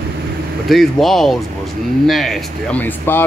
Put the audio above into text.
But these walls was nasty. I mean, spider.